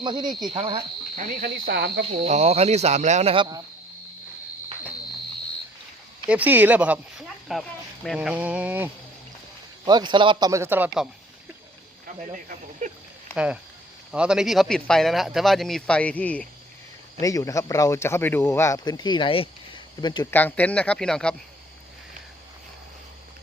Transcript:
มาที่นี่กี่ครั้งแล้วฮะ ครั้งนี้ครั้งที่สามครับผม อ๋อ ครั้งที่สามแล้วนะครับ FC เลยป่ะครับ ครับแม่นครับ โอ้ยสารวัตรตอมสารวัตรตอม ครับครับผม เอออ๋อ ตอนนี้พี่เขาปิดไฟแล้วนะฮะแต่ว่าจะมีไฟที่ อันนี้อยู่นะครับ เราจะเข้าไปดูว่าพื้นที่ไหน จะเป็นจุดกลางเต็นท์นะครับ พี่น้องครับ